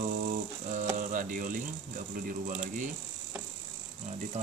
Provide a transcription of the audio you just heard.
Radio link nggak perlu dirubah lagi. Nah, di tengah.